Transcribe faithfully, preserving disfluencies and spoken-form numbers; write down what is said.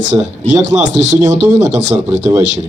Як настрій? Сьогодні готові на концерт прийти ввечері?